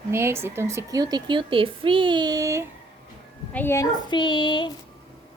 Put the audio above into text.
Next, itong si Cutie Cutie, free. Ayan, free.